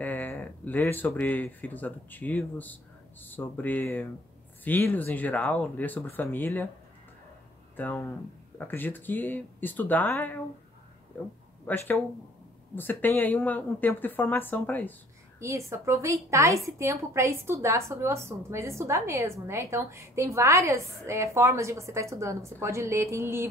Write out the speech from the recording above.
Ler sobre filhos adotivos, sobre filhos em geral, ler sobre família. Então, acredito que estudar, eu acho que você tem aí um tempo de formação para isso. Isso, aproveitar esse tempo para estudar sobre o assunto, mas estudar mesmo, né? Então, tem várias formas de você estar estudando. Você pode ler, tem livros.